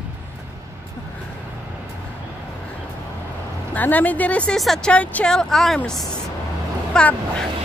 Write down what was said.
Nanami diri sa Churchill Arms Pub.